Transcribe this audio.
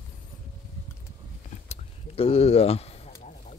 Cứ.